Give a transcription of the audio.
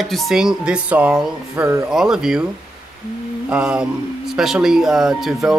To sing this song for all of you, especially to those.